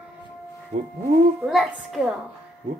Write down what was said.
Whoop, whoop. Let's go. Whoop.